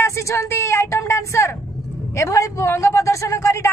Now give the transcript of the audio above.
ଆସିଛନ୍ତି item dancer, ଏଭଳି ଅଙ୍ଗ ପ୍ରଦର୍ଶନ କରି।